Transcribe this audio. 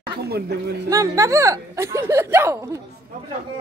मा बाबु।